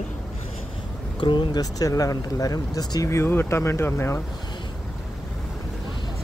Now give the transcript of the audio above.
ക്രൂവും ഗസ്റ്റും എല്ലാം ഉണ്ട്. എല്ലാവരും ജസ്റ്റ് ഈ വ്യൂ കിട്ടാൻ വേണ്ടി വന്നതാണ്.